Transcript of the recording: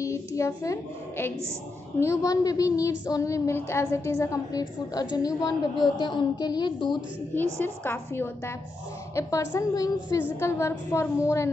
या फिर eggs. New born baby needs only milk as it is a complete food. और जो new born baby होते हैं उनके लिए दूध ही सिर्फ काफ़ी होता है। A person doing physical work for more.